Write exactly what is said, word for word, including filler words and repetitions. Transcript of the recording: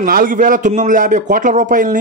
నాలుగు వేల తొమ్మిది వందల యాభై కోట్ల రూపాయలని.